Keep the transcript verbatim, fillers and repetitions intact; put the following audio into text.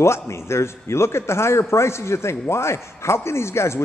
Gluttony. There's, you look at the higher prices, you think, why? How can these guys with